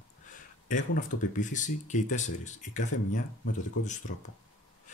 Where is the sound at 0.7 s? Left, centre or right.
Left.